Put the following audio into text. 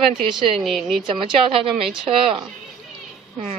问题是你怎么叫他都没车。嗯。